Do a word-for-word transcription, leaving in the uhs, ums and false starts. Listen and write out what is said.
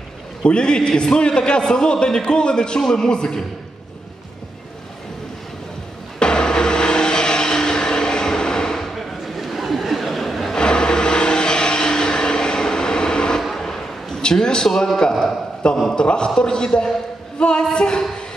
Уявіть, існує таке село, де ніколи не чули музики. Чуєш, Оленка, там трактор їде. Вася.